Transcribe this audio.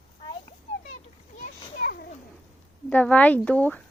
А йди сюди, тут є ще гриби. Давай йду.